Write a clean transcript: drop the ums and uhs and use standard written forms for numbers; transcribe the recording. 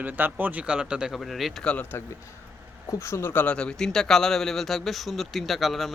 তারপর যে কালারটা দেখাবে এটা রেড কালার থাকবে, খুব সুন্দর কালার থাকবে। তিনটা কালার অ্যাভেলেবেল থাকবে, সুন্দর তিনটা কালার।